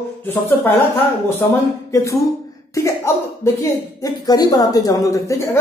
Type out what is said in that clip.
जो सबसे पहला था वो समन के थ्रू, ठीक है। अब देखिए एक कड़ी बनाते हैं जब हम लोग देखते हैं कि अगर।